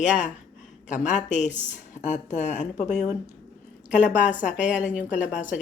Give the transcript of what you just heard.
Kamatis, at ano pa ba yun? Kalabasa. Kaya lang yung kalabasa.